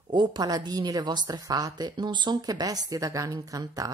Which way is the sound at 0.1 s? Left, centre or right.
Right.